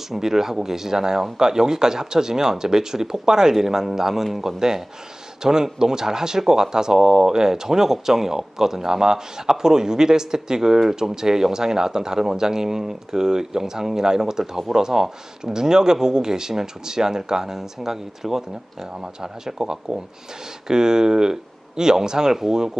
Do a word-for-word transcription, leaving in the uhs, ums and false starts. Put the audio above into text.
준비를 하고 계시잖아요. 그러니까 여기까지 합쳐지면 이제 매출이 폭발할 일만 남은 건데 저는 너무 잘 하실 것 같아서 예, 전혀 걱정이 없거든요. 아마 앞으로 유빗 에스테틱을 좀 제 영상에 나왔던 다른 원장님 그 영상이나 이런 것들 더불어서 좀 눈여겨보고 계시면 좋지 않을까 하는 생각이 들거든요. 예, 아마 잘 하실 것 같고, 그 이 영상을 보고